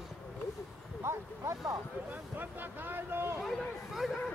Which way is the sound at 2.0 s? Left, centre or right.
Right.